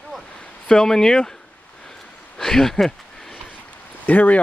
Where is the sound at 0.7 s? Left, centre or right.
Centre.